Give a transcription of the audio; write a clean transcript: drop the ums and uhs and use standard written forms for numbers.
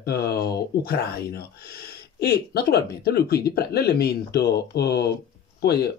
ucraino. E naturalmente lui quindi prende l'elemento come dire,